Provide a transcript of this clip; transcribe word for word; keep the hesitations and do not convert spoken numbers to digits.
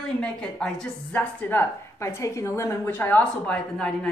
Really make it, I just zest it up by taking a lemon, which I also buy at the ninety-nine.